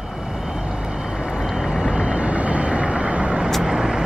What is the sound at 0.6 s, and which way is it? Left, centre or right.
Vehicle, right.